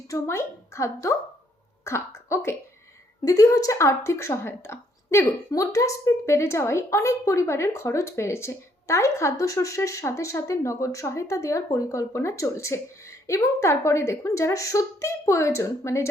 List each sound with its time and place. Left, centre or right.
0.1 s speech: left